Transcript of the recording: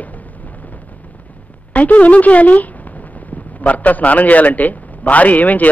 అయితే నేనేం చేయాలి? భర్త స్నానం చేయాలంటే భార్య ఏమేం చేయాలి?